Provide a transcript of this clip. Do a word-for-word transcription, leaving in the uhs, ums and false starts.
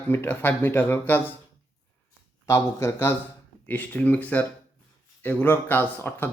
Metre five মিটারের কাজ, তাবুকের কাজ, স্টিল মিক্সার, এগুলোর কাজ অর্থাৎ।